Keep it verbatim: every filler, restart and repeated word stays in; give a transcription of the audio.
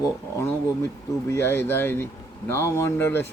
অনগ মৃত্যু বিজয় দায়িনী, নমণ্ডলে।